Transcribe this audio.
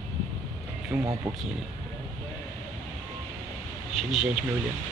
Filmar um pouquinho ali. Cheio de gente me olhando.